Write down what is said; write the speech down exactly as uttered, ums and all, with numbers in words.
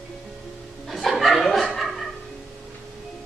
You see any of those?